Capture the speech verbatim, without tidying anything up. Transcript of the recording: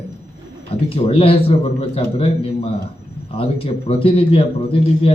ಅದಕ್ಕೆ ಒಳ್ಳೆಯ ಹೆಸರು ಬರಬೇಕಾದ್ರೆ ನಿಮ್ಮ ಅದಕ್ಕೆ ಪ್ರತಿನಿಧಿಯ ಪ್ರತಿನಿಧಿಯ.